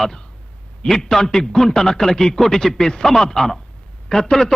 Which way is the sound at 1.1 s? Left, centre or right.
Centre.